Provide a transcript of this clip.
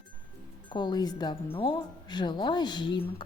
Колись давно жила жінка.